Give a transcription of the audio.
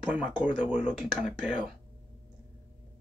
Point my cord that were looking kind of pale.